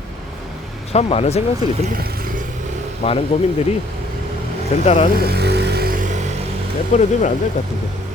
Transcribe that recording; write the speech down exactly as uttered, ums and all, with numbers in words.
참 많은 생각들이 듭니다. 많은 고민들이 된다라는 거죠. 내버려 두면 안 될 것 같은데.